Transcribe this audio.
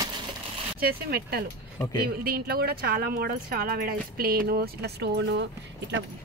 వచ్చేసి మెట్టలు. దీంట్లో కూడా చాలా మోడల్స్, చాలా వెరైటీస్, ప్లేన్, ఇట్లా స్టోన్, ఇట్లా.